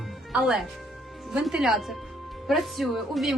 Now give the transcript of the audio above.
Але вентилятор працює.